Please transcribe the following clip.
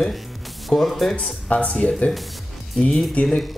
Cortex A7 y tiene